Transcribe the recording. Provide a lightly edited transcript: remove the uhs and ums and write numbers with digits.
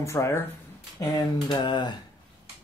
Fryer, and.